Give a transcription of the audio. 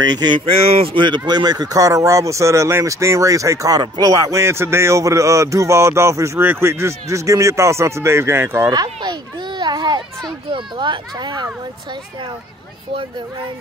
Green King Films with the playmaker Carter Roberts of the Atlanta Stingrays. Hey, Carter, blowout win today over the Duval Dolphins real quick. Just give me your thoughts on today's game, Carter. I played good. I had 2 good blocks. I had 1 touchdown, 4 good runs.